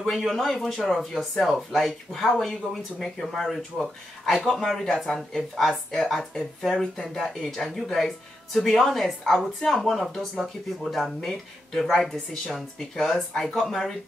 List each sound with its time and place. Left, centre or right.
0.0 s speech: centre
4.4 s speech: centre